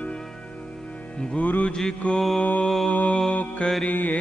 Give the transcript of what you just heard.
गुरु जी को करिए।